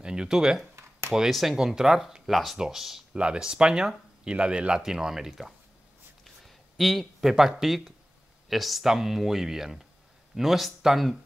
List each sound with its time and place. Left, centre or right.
0.0 s speech: centre
1.3 s speech: centre
3.2 s speech: centre